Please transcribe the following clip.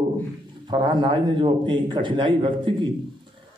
फरहान नाज ने जो अपनी कठिनाई व्यक्त की।